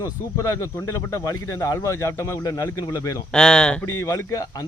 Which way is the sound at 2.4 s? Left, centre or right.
Left.